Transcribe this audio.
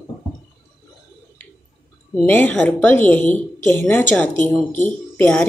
मैं हर पल यही कहना चाहती हूँ कि प्यारे।